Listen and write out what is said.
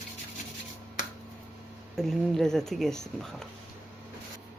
Elinin lezzeti geçsin bakalım.